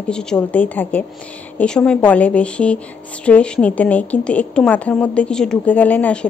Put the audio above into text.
কিছু চলতেই থাকে। এই সময় বলে বেশি স্ট্রেস নিতে নেই, কিন্তু একটু মাথার মধ্যে কিছু ঢুকে গেলে না।